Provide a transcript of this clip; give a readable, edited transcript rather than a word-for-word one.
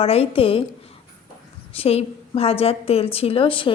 কড়াইতে সেই ভাজার তেল ছিল।